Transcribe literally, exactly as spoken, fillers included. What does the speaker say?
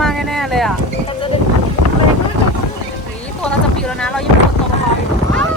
มากแน่ๆเลยอ่ะ อุ๊ยตัวเราจะปลิวแล้วนะ เรายังเป็นคนตัวเบาๆอยู่